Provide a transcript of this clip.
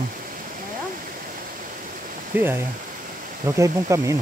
Allá. Sí, allá. Creo que hay un camino.